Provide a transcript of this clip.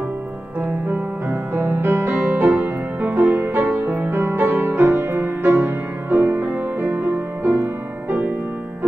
(no speech)